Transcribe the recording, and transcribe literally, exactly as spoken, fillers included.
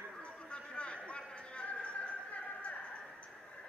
Руку забирай, партер не вяжи.